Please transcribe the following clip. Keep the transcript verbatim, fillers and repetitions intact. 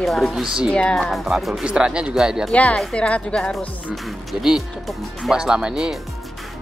Lah. Ya, Bergizi, makan teratur. Istirahatnya juga diatur. Ya, istirahat juga harus. Mm-mm. Jadi Cukup Mbak selama ini.